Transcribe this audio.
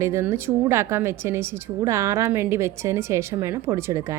ഇതൊന്ന് ചൂടാക്കാൻ വെച്ചതിന് ശേഷം, ചൂടാറാൻ വേണ്ടി വെച്ചതിന് ശേഷം വേണം പൊടിച്ചെടുക്കാൻ.